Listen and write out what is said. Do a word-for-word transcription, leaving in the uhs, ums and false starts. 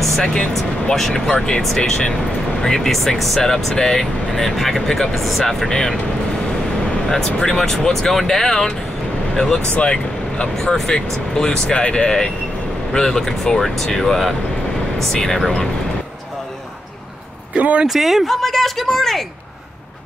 Second Washington Park Aid Station. We're gonna get these things set up today, and then packet pickup is this afternoon. That's pretty much what's going down. It looks like a perfect blue sky day. Really looking forward to uh, seeing everyone. Good morning, team. Oh my gosh, good morning.